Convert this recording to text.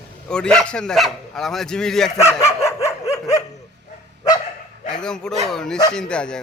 ওর reaction দেখো আর আমাদের জিমির reaction দেখো, একদম পুরো নিশ্চিন্তে আছে।